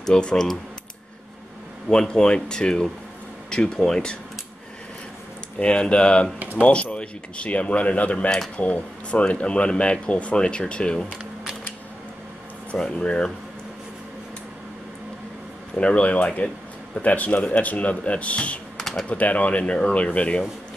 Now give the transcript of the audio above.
Go from 1 point to 2 point. And I'm also, as you can see, I'm running other Magpul furniture. I'm running Magpul furniture too, front and rear. And I really like it. But I put that on in an earlier video.